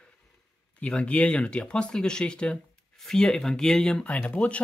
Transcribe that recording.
Die Evangelien und die Apostelgeschichte, 4 Evangelien, eine Botschaft.